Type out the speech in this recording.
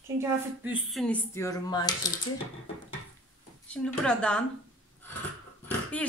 Çünkü hafif büzsün istiyorum manşeti. Şimdi buradan bir